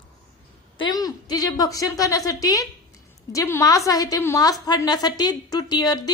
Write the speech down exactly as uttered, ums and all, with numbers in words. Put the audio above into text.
ते ते जे भक्षण करण्यासाठी जे मांस आहे ते मांस फाडण्यासाठी, to tear the.